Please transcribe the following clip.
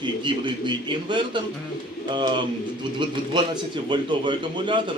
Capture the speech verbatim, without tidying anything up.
Гібридний інвертор, ем, дванадцятивольтовий акумулятор.